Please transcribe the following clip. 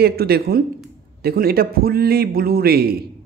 একটু দেখুন, দেখুন এটা ফুললি ব্লু রে।